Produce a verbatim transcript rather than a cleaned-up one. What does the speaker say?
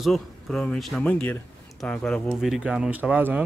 Vazou? Provavelmente na mangueira. Então agora eu vou verificar onde tá vazando.